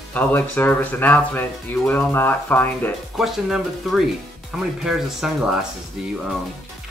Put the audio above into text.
Public service announcement, you will not find it. Question number 3. How many pairs of sunglasses do you own?